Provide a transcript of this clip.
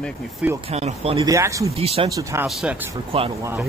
Make me feel kind of funny. They actually desensitize sex for quite a while.